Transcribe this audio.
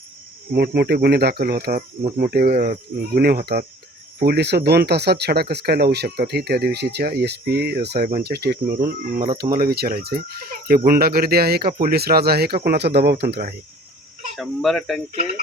मोठमोठे गुन्हे दाखल होतात, मोठमोठे गुन्हे होतात. पोलीस 2 तासात छडा कसं काय लावू शकतात, हे त्या दिवशीच्या SP साहेबांच्या स्टेटमेंटवरून मला तुम्हाला विचारायचं आहे. हे गुंडागर्दी आहे का पोलीस राज आहे का कुणाचा दबावतंत्र आहे? 100%.